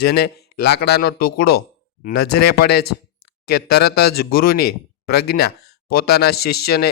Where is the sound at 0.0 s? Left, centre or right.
Left.